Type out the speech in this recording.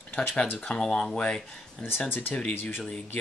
Touchpads have come a long way, and the sensitivity is usually a